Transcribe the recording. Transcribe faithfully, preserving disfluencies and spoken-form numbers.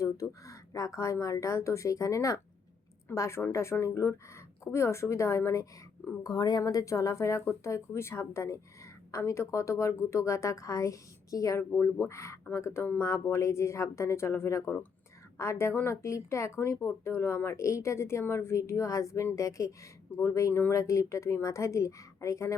যেহেতু রাখা হয় মালটাল, তো সেইখানে না বাসন টাসন এগুলোর খুবই অসুবিধা হয়, মানে ঘরে আমাদের চলাফেরা করতে হয় খুবই সাবধানে। আমি তো কতবার গুঁতো গাতা খাই, কী আর বলবো। আমাকে তো মা বলে যে সাবধানে চলাফেরা করো। আর দেখো না, ক্লিপটা এখনই পড়তে হলো আমার। এইটা যদি আমার ভিডিও হাজব্যান্ড দেখে, বলবে এই নোংরা ক্লিপটা তুমি মাথায় দিলে। আর এখানে।